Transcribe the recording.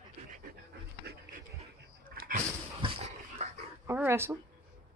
Or wrestle.